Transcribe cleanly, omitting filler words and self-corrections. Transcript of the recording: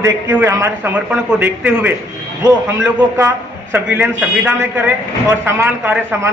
देखते हुए, हमारे समर्पण को देखते हुए वो हम लोगों का संविलियन संविदा में करे और समान कार्य समान।